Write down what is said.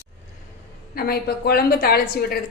நம்ம இப்போ குழம்பு தாளித்து விடுறதுக்கு.